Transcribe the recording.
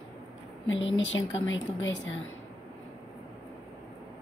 Malinis yung kamay ko guys ha.